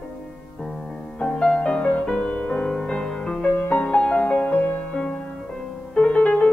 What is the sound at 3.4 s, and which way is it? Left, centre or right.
Music, left.